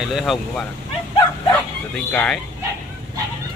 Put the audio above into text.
Lưỡi hồng các bạn ạ. Giới tính cái.